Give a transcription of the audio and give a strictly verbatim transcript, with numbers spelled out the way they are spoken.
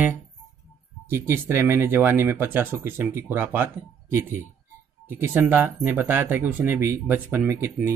कि किस तरह मैंने जवानी में पचासों किस्म की खुरापात की थी। कि किशन ने बताया था कि उसने भी बचपन में कितनी।